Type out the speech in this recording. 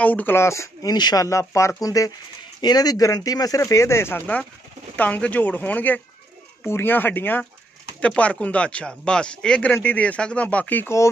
آؤٹ کلاس انشاءاللہ۔ پر کندے ایہناں دی گارنٹی میں صرف ایہہ دے سکدا، تنگ جوڑ ہون گے، پوریاں ہڈیاں تے پر کندا اچھا، بس ایہہ گارنٹی دے سکدا۔ باقی کہو۔